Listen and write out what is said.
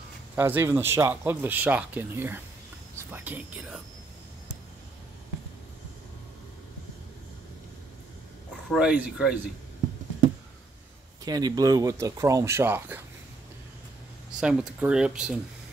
Guys, even the shock. Look at the shock in here. See if I can't get up. Crazy, crazy. Candy blue with the chrome shock. Same with the grips and